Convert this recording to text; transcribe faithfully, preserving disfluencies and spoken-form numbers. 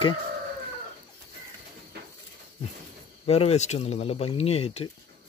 Okay, വേറെ waste ഒന്നുമില്ല, നല്ല ഭംഗിയായിട്ട്.